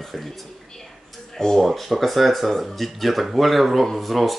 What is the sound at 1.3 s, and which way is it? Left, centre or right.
Speech, centre.